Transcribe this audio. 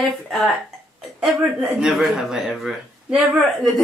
Ever. Never have I ever. Never.